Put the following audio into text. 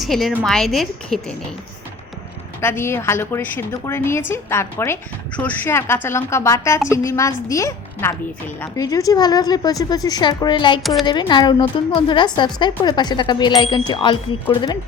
ছেলের মায়েদের খেতে নেই। টা দিয়ে ভালো করে সেদ্ধ করে নিয়েছি। তারপরে সর্ষে আর কাঁচা লঙ্কা বাটা, চিংড়ি মাছ দিয়ে নাবিয়ে ফেললাম। ভিডিওটি ভালো লাগলে প্রচুর প্রচুর শেয়ার করে লাইক করে দেবেন, আর নতুন বন্ধুরা সাবস্ক্রাইব করে পাশে থাকা বেল আইকনটি অল ক্লিক করে দেবেন।